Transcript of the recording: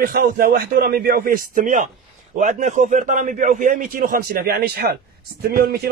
خاوتنا وحده راهم يبيعوا فيه 600، وعندنا couverture راهم يبيعوا فيها 250 الف، يعني شحال؟ 600 و.